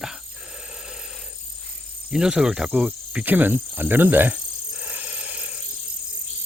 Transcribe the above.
이 녀석을 자꾸 비키면 안 되는데.